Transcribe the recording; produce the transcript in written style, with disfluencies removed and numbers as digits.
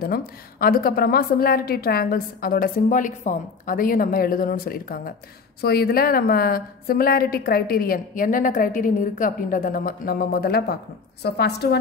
எழுதணும். அதுக்கப்புறமா similarity triangles அதோட சிம்பாலிக் ஃபார்ம் அதையும் நம்ம எழுதணும்னு சொல்லியிருக்காங்க. ஸோ இதில் நம்ம சிமிலாரிட்டி க்ரைட்டீரியன் என்னென்ன க்ரைட்டீரியன் இருக்குது அப்படின்றத நம்ம முதல்ல பார்க்கணும். So first one.